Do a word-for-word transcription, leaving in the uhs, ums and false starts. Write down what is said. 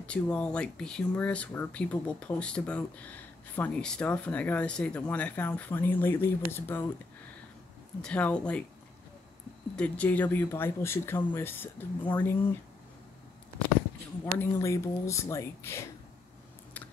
To all like be humorous, where people will post about funny stuff, and I gotta say the one I found funny lately was about how like the J W Bible should come with warning warning labels like.